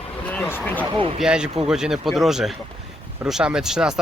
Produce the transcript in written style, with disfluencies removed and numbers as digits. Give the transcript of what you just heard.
5,5 godziny podróży. Ruszamy 13.